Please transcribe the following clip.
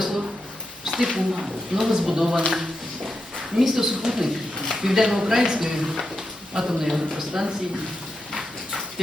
В степу, новозбудоване, місто супутник Південноукраїнської атомної електростанції.